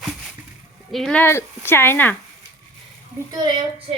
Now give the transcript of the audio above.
এগুলা চায়না। ভিতরে হচ্ছে।